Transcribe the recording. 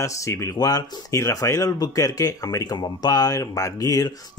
Civil War, y Rafael Albuquerque, American Vampire, Batgirl,